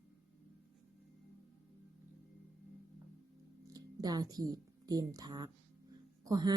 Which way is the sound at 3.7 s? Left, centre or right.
Centre.